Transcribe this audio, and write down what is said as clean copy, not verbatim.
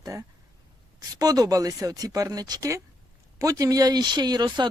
Сподобалися оці парнички. Потім я іще і розсаду.